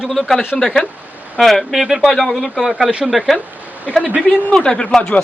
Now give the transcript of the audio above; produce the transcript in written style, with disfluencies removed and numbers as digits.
প্লাজোগুলোর collection দেখেন, হ্যাঁ, মেয়েদের পায়জামাগুলোর কালেকশন দেখেন। এখানে বিভিন্ন টাইপের প্লাজো।